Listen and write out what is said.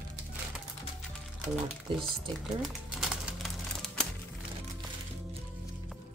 I love this sticker.